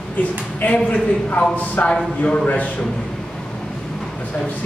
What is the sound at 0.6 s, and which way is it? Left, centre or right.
A man's voice, left.